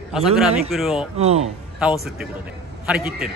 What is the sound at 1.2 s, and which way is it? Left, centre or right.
Speech, centre.